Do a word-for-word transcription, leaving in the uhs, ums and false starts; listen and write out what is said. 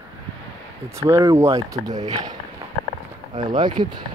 It's very white today. I like it.